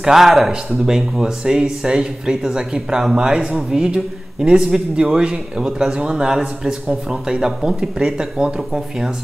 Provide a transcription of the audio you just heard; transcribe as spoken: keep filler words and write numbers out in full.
Caras, tudo bem com vocês? Sérgio Freitas aqui para mais um vídeo e nesse vídeo de hoje eu vou trazer uma análise para esse confronto aí da Ponte Preta contra o Confiança.